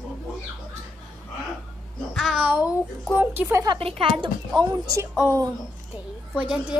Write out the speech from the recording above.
Álcool que foi fabricado ontem. Foi dentro.